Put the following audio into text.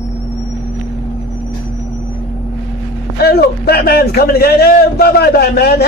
Hey look, Batman's coming again. Oh, bye-bye, Batman.